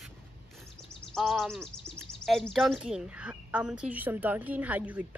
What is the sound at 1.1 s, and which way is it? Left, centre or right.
Speech, centre.